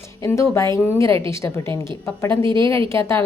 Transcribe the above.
എന്തോ ഭയങ്കരമായിട്ട് ഇഷ്ടപ്പെട്ടു എനിക്ക്. പപ്പടം തീരെ കഴിക്കാത്ത.